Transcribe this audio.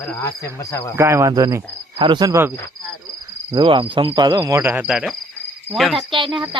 કાંઈ વાંધો નહીં. સારું છે ને ભાભી? જો આમ સંપા તો મોટા હતાડે. મોઢા ક્યાંય ન હતા.